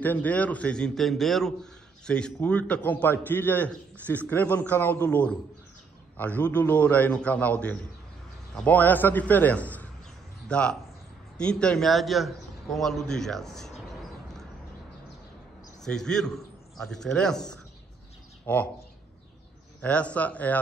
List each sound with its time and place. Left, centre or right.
0.0 s a man's voice: left
11.9 s a man's voice: centre
15.8 s a man's voice: centre
18.5 s a man's voice: centre
19.8 s a man's voice: centre